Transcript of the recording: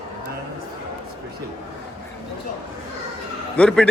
ഇതൊരു പിടി.